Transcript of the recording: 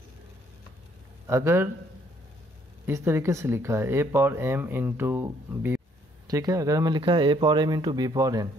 अगर इस तरीके से लिखा है a power m into b, ठीक है, अगर हमें लिखा है a power m into b power n।